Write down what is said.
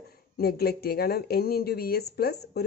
Neglect ചെയ്യും. കാരണം N into VS plus ഒരു